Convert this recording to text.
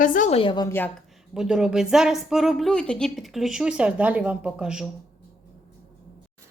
Казала я вам, як буду робити. Зараз пороблю і тоді підключуся, далі вам покажу.